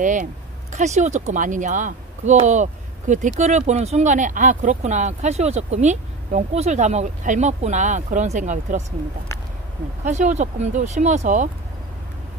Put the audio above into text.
카시오 적금 아니냐. 그 댓글을 보는 순간에 아, 그렇구나. 카시오 적금이 연꽃을 닮았구나. 그런 생각이 들었습니다. 네, 카시오 적금도 심어서.